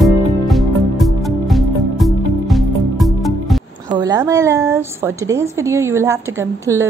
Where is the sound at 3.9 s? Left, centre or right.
Centre.